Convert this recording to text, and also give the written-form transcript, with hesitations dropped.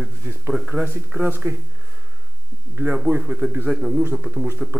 Здесь прокрасить краской. Для обоев это обязательно нужно, потому что